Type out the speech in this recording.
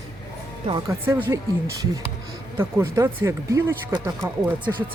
Так, а це вже інший. Також, да, це як білочка така. Ой, а це що це?